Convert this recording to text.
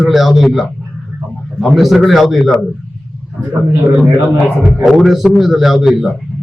ಯಾವ್ದು ಇಲ್ಲ, ನಮ್ಮ ಹೆಸರುಗಳು ಯಾವ್ದು ಇಲ್ಲ ಅದು. ಅವ್ರ ಹೆಸರು ಇದ್ರಲ್ಲಿ ಯಾವ್ದು ಇಲ್ಲ.